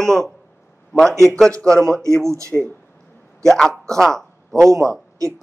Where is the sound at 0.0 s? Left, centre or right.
Centre.